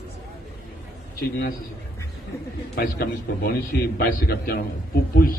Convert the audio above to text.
Ξεκινάς εσύ. Πάεις κάνεις προπόνηση, πάεις σε κάποια. Πού είσαι;